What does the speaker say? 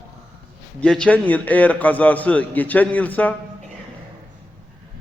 Geçen yıl eğer kazası geçen yılsa.